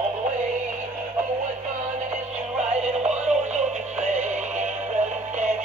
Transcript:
All the way. Oh, what fun it is to ride in a one-horse open sleigh. Presents candy.